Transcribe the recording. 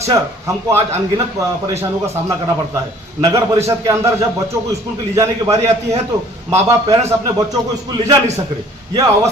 हमको आज अनगिनत परेशानियों का सामना करना पड़ता है। नगर परिषद के अंदर जब बच्चों को स्कूल के ले जाने की बारी आती है तो माँ बाप पेरेंट्स अपने बच्चों को स्कूल ले जा नहीं सक रहे। यह अवस्था।